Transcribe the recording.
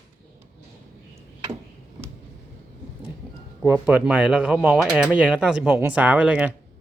กลัวเปิดใหม่แล้วเขามองว่าแอร์ไม่เย็นก็ตั้ง 16 องศาไว้เลยไง